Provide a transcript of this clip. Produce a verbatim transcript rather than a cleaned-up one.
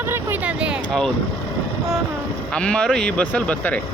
ಹೋಯ್ತದೆ. ಹೌದು. ಅಮ್ಮರು ಈ ಬಸ್ಸಲ್ಲಿ ಬರ್ತಾರೆ.